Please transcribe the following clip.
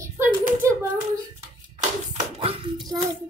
Foi muito bom.